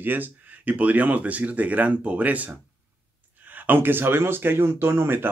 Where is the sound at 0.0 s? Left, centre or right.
Right.